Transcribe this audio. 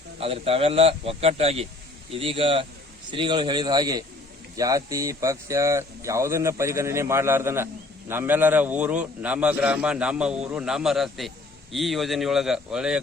ಆದರೆ ತಾವೆಲ್ಲ ಒಕ್ಕಟ್ಟಾಗಿ ಇದೀಗ ಶ್ರೀಗಳು ಹೇಳಿದ ಹಾಗೆ ಜಾತಿ ಪಕ್ಷ ಯಾವುದನ್ನ ಪರಿಗಣನೆ ಮಾಡಲಾರ್ದನ ನಮ್ಮೆಲ್ಲರ ಊರು, ನಮ್ಮ ಗ್ರಾಮ, ನಮ್ಮ ಊರು, ನಮ್ಮ ರಸ್ತೆ ಈ ಯೋಜನೆಯೊಳಗ ಒಳ್ಳೆಯ.